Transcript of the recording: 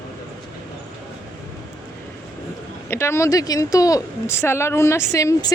এটার মধ্যে কিন্তু সালোয়ার ওড়না সেম।